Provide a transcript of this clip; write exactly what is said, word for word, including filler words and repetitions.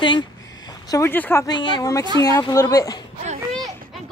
Thing. So we're just copying it. We're mixing it up a little bit.